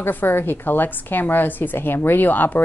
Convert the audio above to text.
He collects cameras. He's a ham radio operator.